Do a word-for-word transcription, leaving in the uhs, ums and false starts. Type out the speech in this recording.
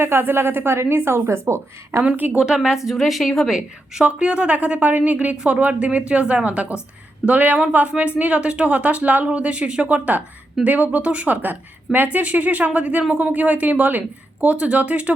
কাজে লাগাতে পারেননি সাউল ক্রেসপো। এমনকি গোটা ম্যাচ জুড়ে সেইভাবে সক্রিয়তা দেখাতে পারেননি গ্রিক ফরওয়ার্ড দিমিত্রিয়স ডায়ামান্তাকোস। দলের এমন পারফরমেন্স নিয়ে যথেষ্ট হতাশ লাল হলুদের শীর্ষকর্তা দেবব্রত সরকার। ম্যাচের শেষে সাংবাদিকদের মুখোমুখি হয়ে তিনি বলেন, কোচ যথেষ্ট।